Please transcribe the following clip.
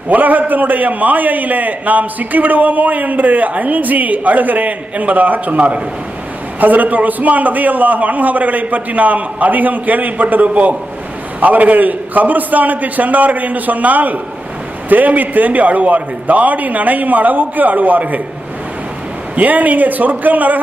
உலகத்தினுடைய மாயையிலே நாம் சிக்கிவிடுவோமோ என்று அஞ்சி அழுகிறேன் என்பதாக சொன்னார்கள். ஹஸ்ரத் உஸ்மான் ரலியல்லாஹு அன்ஹு அவர்களை பற்றி நாம் அதிகம் கேள்விப்பட்டிருப்போம். அவர்கள் கபர்ஸ்தானுக்கு சென்றார்கள் என்று சொன்னால் தேம்பி தேம்பி அழுவார்கள், தாடி நனையும் அளவுக்கு அழுவார்கள். ஏன் நீங்க சொர்க்கம் நரகம்